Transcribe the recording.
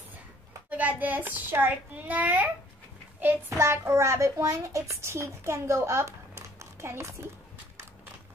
I got this sharpener. It's like a rabbit one. Its teeth can go up. Can you see?